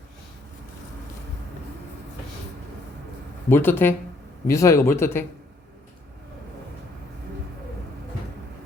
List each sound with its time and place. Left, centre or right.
3.5 s speech: centre